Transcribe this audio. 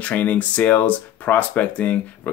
Training, sales, prospecting,